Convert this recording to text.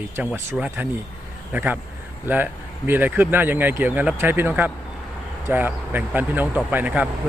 จังหวัดสุราษฎร์ธานีนะครับ และมีอะไรคืบหน้ายังไงเกี่ยวกับงานรับใช้พี่น้องครับ จะแบ่งปันพี่น้องต่อไปนะครับ